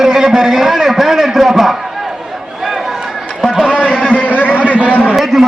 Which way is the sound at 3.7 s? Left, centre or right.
Right.